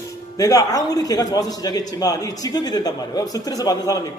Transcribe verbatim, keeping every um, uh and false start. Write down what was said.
내가 아무리 개가 좋아서 시작했지만 이게 직업이 된단 말이에요. 스트레스 받는 사람이.